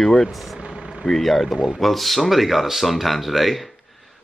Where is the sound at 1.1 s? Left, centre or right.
Centre.